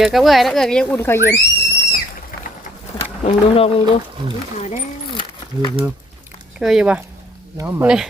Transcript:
ดี๋ยวก็เอื้อยแล้วเอื้อยก็ยังอุ่นข้าวเย็น ลองดูลองดู หาได้ คือ เคยอยู่บ่ น้ำ นี่